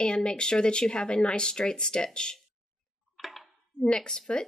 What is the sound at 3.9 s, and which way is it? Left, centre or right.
Speech, centre.